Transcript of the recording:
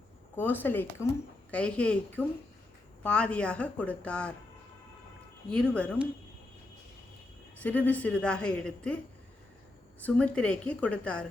கோசலைக்கும் கைகேயிக்கும் பாதியாக கொடுத்தார். இருவரும் சிறிது சிறிதாக எடுத்து சுமித்திரைக்கு கொடுத்தார்கள்.